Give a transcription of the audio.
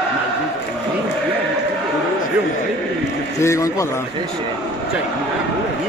Sì, go inquadrà. Sì, sì. Cioè,